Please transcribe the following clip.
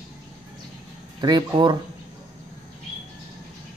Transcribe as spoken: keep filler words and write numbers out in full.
three four.